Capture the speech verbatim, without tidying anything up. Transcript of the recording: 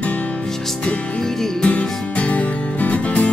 Just the way it is.